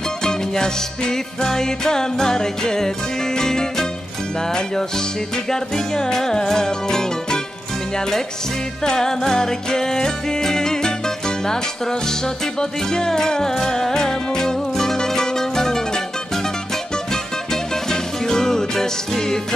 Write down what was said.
Μια σπίθα ήταν αρκετή να λιώσει την καρδιά μου, μια λέξη ήταν αρκετή να στρώσω την ποδιά μου. Κι ούτε σπίθα.